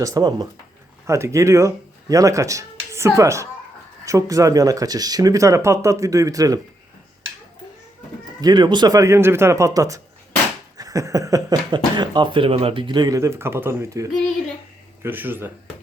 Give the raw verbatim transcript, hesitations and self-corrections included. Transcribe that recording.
Tamam mı? Hadi geliyor. Yana kaç. Süper. Çok güzel bir yana kaçış. Şimdi bir tane patlat, videoyu bitirelim. Geliyor. Bu sefer gelince bir tane patlat. Aferin Ömer. Bir güle güle de bir kapatalım videoyu. Güle güle. Görüşürüz de.